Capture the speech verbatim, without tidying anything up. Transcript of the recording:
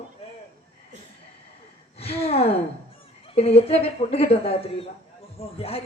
என்னை எத்தனை பேர் பொண்ணு கிட்ட வந்தாங்க தெரியுமா? ஓஹோ, யார்?